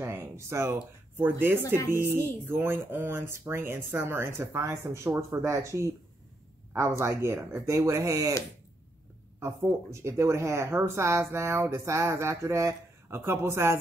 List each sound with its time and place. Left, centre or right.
0.0 s speech: right
9.4 s speech: right